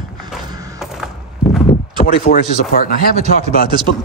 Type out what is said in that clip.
24 inches apart, and I haven't talked about this, but